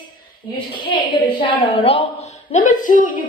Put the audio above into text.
You just can't get a shout out at all. Number two, you